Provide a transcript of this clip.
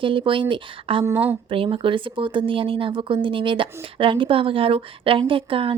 వెళ్ళిపోయింది. అమ్మో ప్రేమ కురిసిపోతుంది అని నవ్వుకుంది నివేద. రండి బావగారు, రండి అక్క.